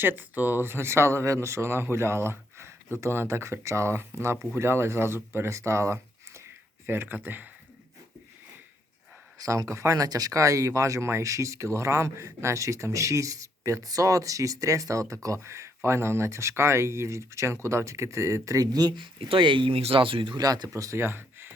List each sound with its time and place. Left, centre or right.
0.0 s speech: right
9.4 s speech: right
20.3 s speech: right
21.0 s a sound: right